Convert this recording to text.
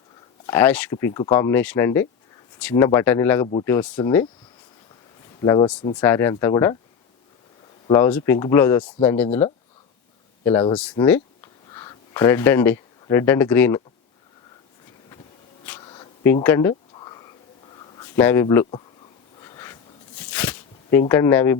Yaskhi pink combination అండి. చిన్న button లాగా బూటీ వస్తుంది. ఇలాగ వస్తుంది శారీ అంతా కూడా. Blouse pink blouse వస్తుందండి ఇందులో. ఇలాగ వస్తుంది. రెడ్ అండి, red and green, pink and navy blue, pink and navy.